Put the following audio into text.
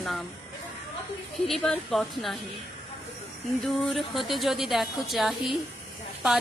নাম। ফিরিবার পথ নাহি, দূর হতে যদি দেখো চাহি।